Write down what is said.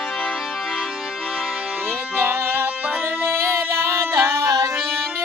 એ ત્યાં પરણે રાધાજીને.